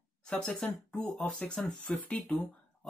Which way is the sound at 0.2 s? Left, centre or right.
Centre.